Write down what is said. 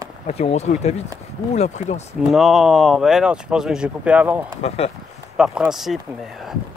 Ah, tu m'as montré où t'habites? Ouh, l'imprudence. Non, mais non, tu penses que j'ai coupé avant. Par principe, mais.